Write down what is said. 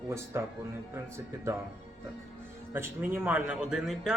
Ось так вони, в принципі, да. Так. Значить, мінімальна 1,5.